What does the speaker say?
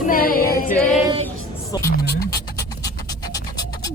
Bitmeyecek.